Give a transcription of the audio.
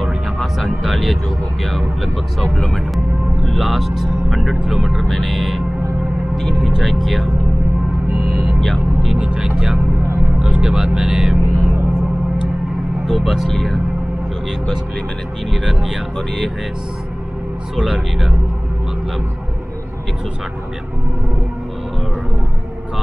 और यहाँ से अंतालिया जो हो गया लगभग 100 kilometre. Last 100 kilometre मैंने 3 हिचाई किया, या 3 हिचाई किया। उसके बाद मैंने 2 बस लिया, जो एक बस के लिए मैंने 3 लीरा दिया और ये है 16 लीरा, मतलब 160 रुपया। और।